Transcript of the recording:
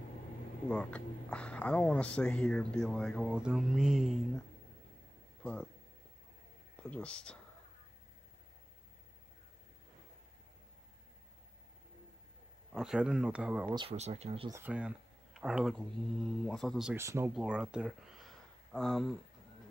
Look, I don't want to sit here and be like, oh, they're mean, but they're just... Okay, I didn't know what the hell that was for a second. It was just a fan. I heard like, I thought there was like a snowblower out there.